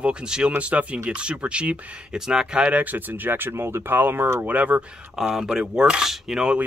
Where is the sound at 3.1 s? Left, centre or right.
Right.